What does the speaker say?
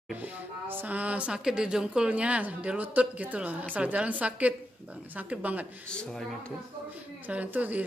Sakit di dengkulnya, di lutut gitu loh. Asal jalan sakit, sakit banget. Selain itu? Selain itu di